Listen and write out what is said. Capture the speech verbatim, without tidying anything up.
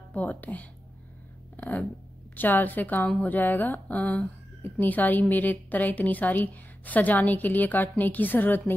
बहुत है, चार से काम हो जाएगा। इतनी सारी मेरे तरह इतनी सारी सजाने के लिए काटने की ज़रूरत नहीं।